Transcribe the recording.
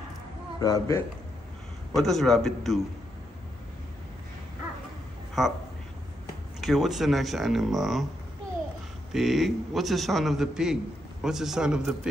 Rabbit? What does rabbit do? Hop. Okay, what's the next animal? Pig. Pig? What's the sound of the pig? What's the sound of the pig?